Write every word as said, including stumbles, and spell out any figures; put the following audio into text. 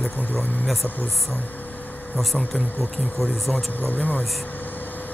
Com drone nessa posição. Nós estamos tendo um pouquinho com o horizonte o problema, mas.